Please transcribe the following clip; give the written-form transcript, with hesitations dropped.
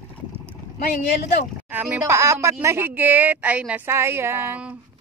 May yung yelo daw. Aming paapat na higit ay nasayang.